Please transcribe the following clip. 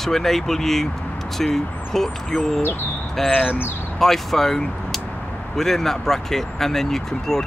To enable you to put your iPhone within that bracket, and then you can broadcast.